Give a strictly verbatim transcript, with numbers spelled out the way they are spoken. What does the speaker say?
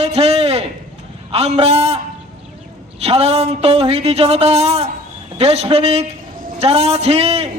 হয়েছে। আমরা সাধারণ তৌহিদি জনতা, দেশপ্রেমিক যারা আছি।